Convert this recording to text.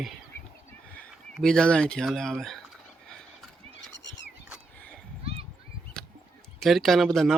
બીજા અહીંથી હાલે આવે. તડકાના બધા.